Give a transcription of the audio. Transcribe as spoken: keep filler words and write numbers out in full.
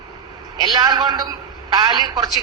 എല്ലാം കൊണ്ടും കാല് കുറച്ച്.